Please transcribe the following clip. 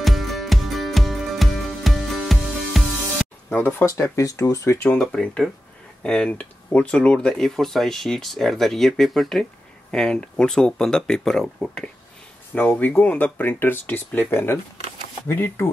Now the first step is to switch on the printer and also load the A4 size sheets at the rear paper tray and also open the paper output tray. Now we go on the printer's display panel. We need to